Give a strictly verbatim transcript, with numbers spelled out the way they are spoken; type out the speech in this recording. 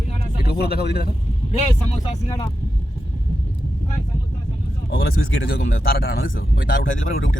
একটু উপরে দেখো, ওদিকে দেখো। ওগুলো সুইচ গেটে যেরকম দেখো, তারা টানানো, দেখছো? ওই তার উঠাই দিলে পরে ওটা উঠে।